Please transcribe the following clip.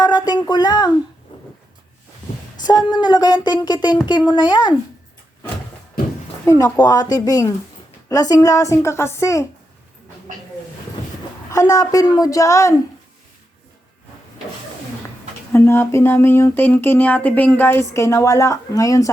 Kararating ko lang. Saan mo nilagay ang 10K 10K mo na yan? Ay, naku, Ate Bing. Lasing-lasing ka kasi. Hanapin mo dyan. Hanapin namin yung 10K ni Ate Bing, guys. Kay nawala. Ngayon sa